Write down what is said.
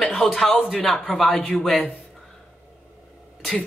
Hotels do not provide you with toothpaste.